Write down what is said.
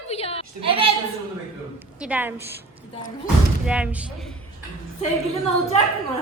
Evet. Bunu bekliyorum. Gidermiş. Gidermiş. Sevgilin olacak mı?